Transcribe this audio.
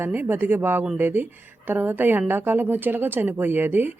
బతికి బాగుండేది. తర్వాత ఎండాకాలం వచ్చేలాగా చనిపోయేది.